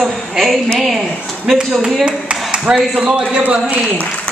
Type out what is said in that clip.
Amen. Mitchell here. Praise the Lord. Give her a hand.